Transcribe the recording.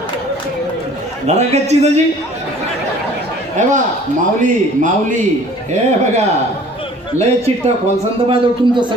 धरा गच्ची तशी. हे बा माऊली, माऊली, हे बघा, लय चिट्टा खोलसंत माझं तुमचं.